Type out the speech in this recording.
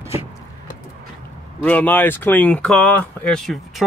Real nice, clean car, SUV truck.